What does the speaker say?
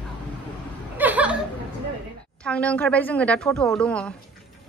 थांनो ओंखारबाय जोङो, दा टट'आव दङ।